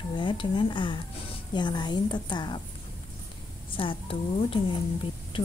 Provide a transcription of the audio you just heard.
2 dengan A. Yang lain tetap. 1 dengan B,